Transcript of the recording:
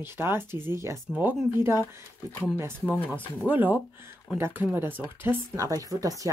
Nicht da ist, die sehe ich erst morgen wieder. Die kommen erst morgen aus dem Urlaub und da können wir das auch testen. Aber ich würde das hier